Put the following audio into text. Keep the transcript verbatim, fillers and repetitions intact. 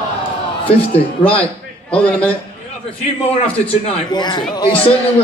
fifty. Right. Hold on a minute. You'll have a few more after tonight, won't you? He certainly will.